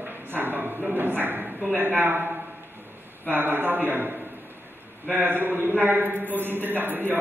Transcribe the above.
Sản phẩm nông nghiệp sạch, công nghệ cao và bàn giao tiền. Về dự hội nghị hôm nay, tôi xin trân trọng giới thiệu.